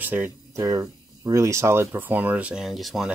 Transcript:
They're really solid performers, and just want to